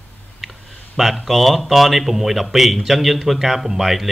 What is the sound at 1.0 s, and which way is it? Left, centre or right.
Speech, centre.